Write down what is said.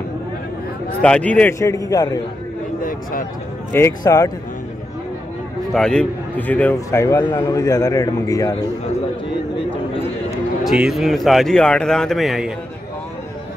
उस्ताद जी, rate शेट की कर रहे हो? 160। 160। उस्ताद जी, तुसी तो साहिवाल नालों भी ज़्यादा रेट मंगी जा रहे हो। चीज़ उस्ताद जी 8 दांत में है ये।